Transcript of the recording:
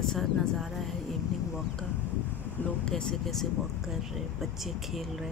ऐसा नज़ारा है इवनिंग वॉक का। लोग कैसे कैसे वॉक कर रहे हैं, बच्चे खेल रहे।